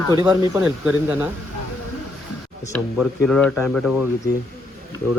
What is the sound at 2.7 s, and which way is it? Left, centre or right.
Speech, centre.